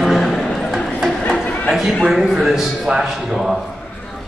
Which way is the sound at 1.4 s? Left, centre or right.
Left.